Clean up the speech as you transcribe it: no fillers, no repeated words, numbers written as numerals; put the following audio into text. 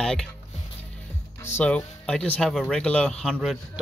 So I just have a regular $100